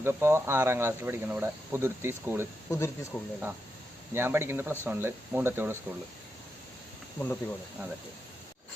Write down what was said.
ഇതിപ്പോൾ ആറാം ക്ലാസ്സിൽ പഠിക്കണം ഇവിടെ പുതുരുത്തി സ്കൂള്. പുതുരുത്തി സ്കൂളിൽ. ആ, ഞാൻ പഠിക്കുന്നത് പ്ലസ് വണ്ണിൽ മുണ്ടത്തോട് സ്കൂളിൽ. മുണ്ടത്തിക്കോട്. അതെ.